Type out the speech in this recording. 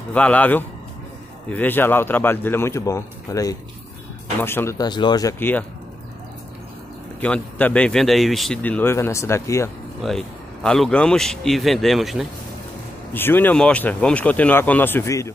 Vá lá, viu? E veja lá, o trabalho dele é muito bom. Olha aí. Mostrando outras lojas aqui, ó. Aqui onde também vende aí vestido de noiva, nessa daqui, ó. Olha aí. Alugamos e vendemos, né? Júnior Mostra. Vamos continuar com o nosso vídeo.